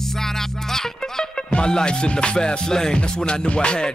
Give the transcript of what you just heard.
My life's in the fast lane. That's when I knew I had.